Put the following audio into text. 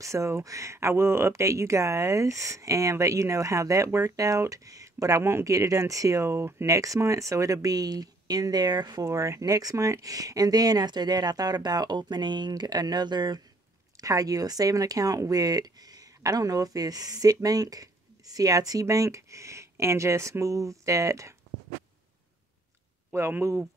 So I will update you guys and let you know how that worked out, but I won't get it until next month. So it'll be in there for next month. And then after that, I thought about opening another high yield saving account with, I don't know if it's Citibank, CIT Bank, and just move that, well, move